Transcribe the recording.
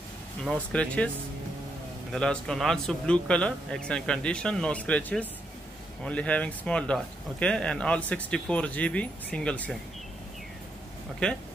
No scratches. The last one also blue color, excellent condition, no scratches, only having small dot. Okay, and all 64 GB single SIM. Okay.